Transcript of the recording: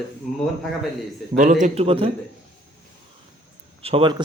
Mobile ফাঁকা পাইলে। বলো তো একটু কথা। সবার কাছে।